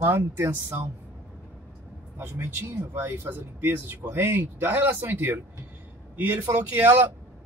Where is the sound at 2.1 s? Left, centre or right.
Right.